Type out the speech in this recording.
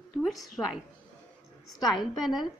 to its right. Style panel.